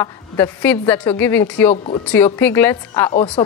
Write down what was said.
The feeds that you're giving to your piglets are also